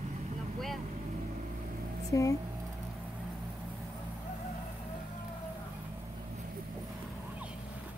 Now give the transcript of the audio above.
No puedo. Sí.